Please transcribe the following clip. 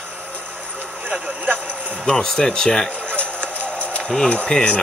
Lost that, Shaq. He ain't paying.